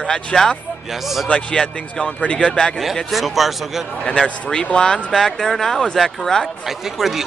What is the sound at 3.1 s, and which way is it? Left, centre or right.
Speech, centre.